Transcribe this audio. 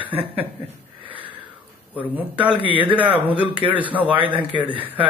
ஒரு முட்டாளுக்கு எதிராக முதல் கேடு சொன்னா வாய் தான் கேடு.